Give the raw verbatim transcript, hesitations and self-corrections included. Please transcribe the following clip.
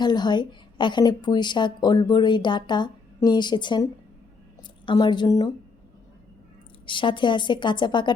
হয়। এখানে পুঁই শাক, ওলবড়ই, ডাঁটা নিয়ে এসেছেন আমার জন্য। সাথে আছে কাঁচা পাকা।